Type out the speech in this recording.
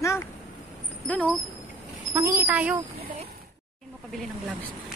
Na. Doon oh. Manghingi tayo. Hindi mo pabili ng gloves.